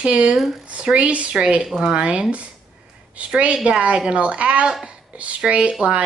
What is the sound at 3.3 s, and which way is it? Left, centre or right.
A woman's voice, right.